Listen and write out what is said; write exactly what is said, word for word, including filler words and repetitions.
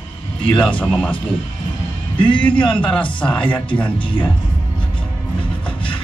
Bilang sama masmu, ini antara saya dengan dia.